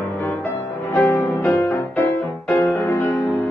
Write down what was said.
(no speech)